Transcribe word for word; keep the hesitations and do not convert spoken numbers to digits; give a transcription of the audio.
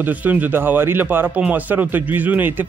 د ستونزو د هواري لپاره په موثرو تجویزونو.